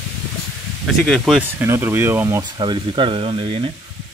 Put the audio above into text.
Así que después en otro video vamos a verificar de dónde viene.